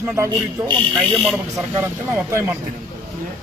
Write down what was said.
ಆಗೋ ರೀತಿ ಒಂದು ಕಾಯ್ದೆ ಮಾಡ್ಬೇಕು ಸರ್ಕಾರ ಅಂತ ನಾವು ಒತ್ತಾಯ ಮಾಡ್ತೀವಿ.